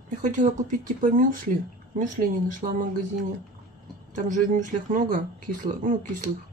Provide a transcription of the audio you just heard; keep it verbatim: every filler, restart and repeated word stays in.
Я хотела купить типа мюсли. Мюсли не нашла в магазине. Там же в мюслях много кислых, ну, кислых.